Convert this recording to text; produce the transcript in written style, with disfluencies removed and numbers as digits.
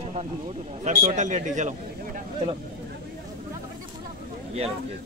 सब total ready, चलो चलो। ये लो।